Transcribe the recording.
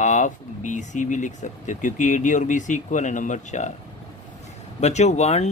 Half BC भी लिख सकते हो, क्योंकि AD और BC equal है। नंबर 4 बच्चों, 1